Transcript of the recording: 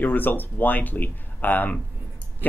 Your results widely.